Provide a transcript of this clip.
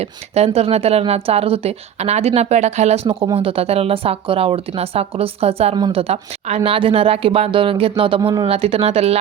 त्यानंतर ना त्याला ना चारत होते आणि आधी ना पेढा खायलाच नको म्हणत होता, त्याला ना साखर आवडते ना, साखरच चार म्हणत होता. आणि आधी ना राखी बांधून घेत नव्हता म्हणून ना तिथं ना त्याला.